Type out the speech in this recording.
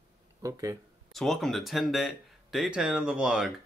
Okay. So welcome to day 10 of the vlog.